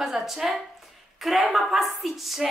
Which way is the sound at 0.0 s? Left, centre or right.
Centre.